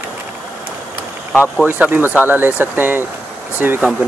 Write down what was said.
आप कोई सा भी मसाला ले सकते हैं किसी भी कंपनी।